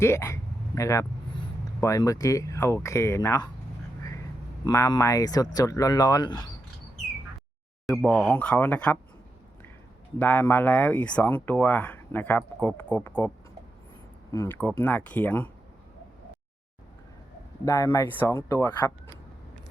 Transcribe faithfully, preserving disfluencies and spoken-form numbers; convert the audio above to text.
กี้นะครับ ปล่อยเมื่อกี้โอเคเนาะ มาใหม่สดสดร้อนร้อนๆคือบ่อของเขานะครับ ได้มาแล้วอีกสองตัวนะครับ กบกบกบ อืมกบหน้าเขียง ได้มาอีกสองตัวครับ